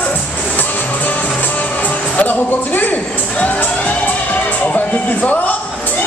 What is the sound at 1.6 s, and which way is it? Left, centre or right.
Music, left.